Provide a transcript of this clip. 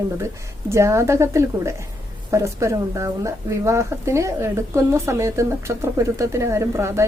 ജാതകത്തിൽ കൂടെ പരസ്പരം ഉണ്ടാവുന്ന വിവാഹത്തിന് എടുക്കുന്ന സമയത്ത് നക്ഷത്ര പൊരുത്തത്തിന് ആരും പ്രാധാന്യം.